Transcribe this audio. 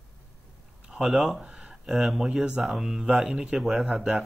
حالا ما یه و اینه که باید حداقل.